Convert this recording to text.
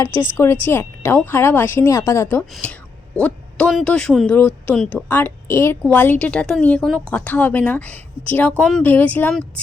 Purchase করেছি, একটাও খারাপ আসেনি আপাতত। অত্যন্ত সুন্দর, অত্যন্ত। আর এর কোয়ালিটিটা তো নিয়ে কোনো কথা হবে না, যেরকম ভেবেছিলাম।